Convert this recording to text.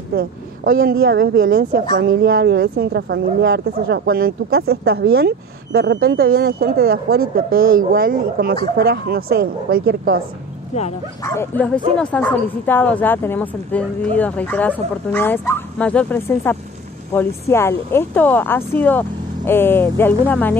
Hoy en día ves violencia familiar, violencia intrafamiliar, qué sé yo. Cuando en tu casa estás bien, de repente viene gente de afuera y te pega igual y como si fueras, no sé, cualquier cosa. Claro. Los vecinos han solicitado, ya tenemos entendido en reiteradas oportunidades, mayor presencia policial. Esto ha sido de alguna manera.